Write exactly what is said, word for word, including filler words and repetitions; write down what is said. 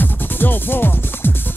Yo, power.